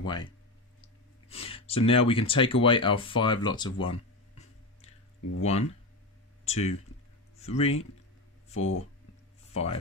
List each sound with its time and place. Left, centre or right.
0.0 s speech: centre
1.3 s speech: centre
3.8 s a sound: centre
5.4 s speech: centre
8.5 s speech: left
9.5 s speech: centre